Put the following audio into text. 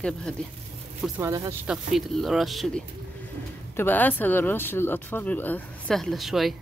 جيبها دي، بس ما عليهاش تخفيض. الرش دي تبقى أسهل، الرش للأطفال بيبقى سهلة شوية.